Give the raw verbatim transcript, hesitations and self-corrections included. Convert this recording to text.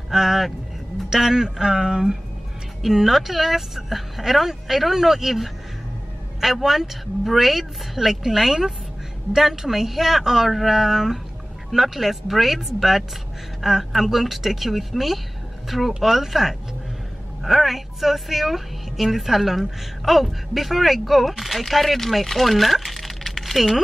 Uh, done um, in knotless. I don't I don't know if I want braids, like lines done to my hair, or um, knotless braids, but uh, I'm going to take you with me through all that. All right, so see you in the salon. Oh, before I go, I carried my own thing.